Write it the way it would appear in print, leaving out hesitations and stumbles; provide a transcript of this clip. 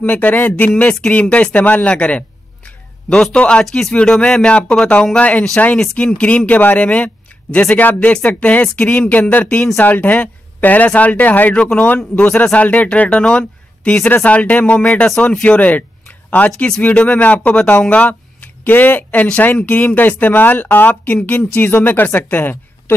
में करें, दिन में इस क्रीम का इस्तेमाल ना करें। दोस्तों आज की इस वीडियो में मैं आपको बताऊंगा एनशाइन स्किन क्रीम के बारे में। जैसे कि आप देख सकते हैं इस क्रीम के अंदर 3 साल्ट हैं। पहला साल्ट है हाइड्रोक्विनोन, दूसरा साल्ट है ट्रेटिनोइन, तीसरा साल्ट है मोमेटासोन फ्यूरोएट। आज की इस वीडियो में मैं आपको बताऊंगा कि एनशाइन क्रीम का इस्तेमाल आप किन किन चीज़ों में कर सकते हैं। तो